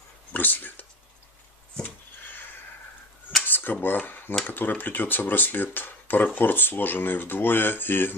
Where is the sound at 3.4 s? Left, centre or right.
Left.